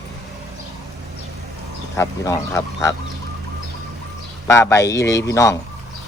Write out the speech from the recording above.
ครับพี่น้องครับผัก ป้าใบอีหลีพี่น้อง